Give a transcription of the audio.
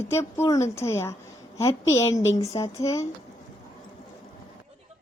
રીતે પૂર્ણ થયા, હેપી એન્ડિંગ સાથે.